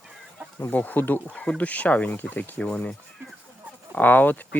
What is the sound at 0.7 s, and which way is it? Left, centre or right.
Speech, left.